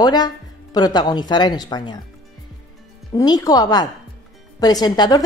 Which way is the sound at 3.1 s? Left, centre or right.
Centre.